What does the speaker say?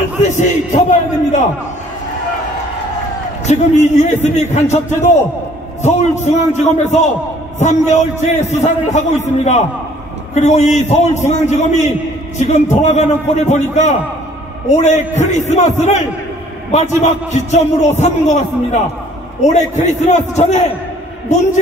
반드시 잡아야 됩니다. 지금 이 USB 간첩죄도 서울중앙지검에서 3개월째 수사를 하고 있습니다. 그리고 이 서울중앙지검이 지금 돌아가는 꼴을 보니까 올해 크리스마스를 마지막 기점으로 삼은 것 같습니다. 올해 크리스마스 전에 문재